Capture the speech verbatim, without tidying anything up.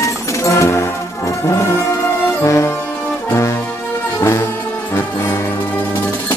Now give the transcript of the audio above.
(no speech)